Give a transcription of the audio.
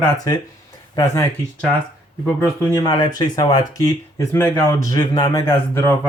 Pracy raz na jakiś czas i po prostu nie ma lepszej sałatki. Jest mega odżywna, mega zdrowa.